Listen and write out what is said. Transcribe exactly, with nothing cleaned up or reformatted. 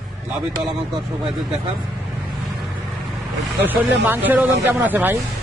লাভি তলা আমার দর্শক ভাইদের দেখান। তো শরীরে মাংসের ওজন কেমন আছে ভাই?